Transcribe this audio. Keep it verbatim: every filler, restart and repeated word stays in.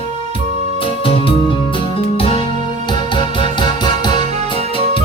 (no speech)